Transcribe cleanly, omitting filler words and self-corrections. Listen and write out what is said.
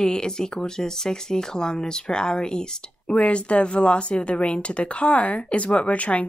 Is equal to 60 kilometers per hour east. Whereas the velocity of the rain to the car is what we're trying